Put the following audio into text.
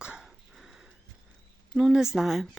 Ну, не знаю.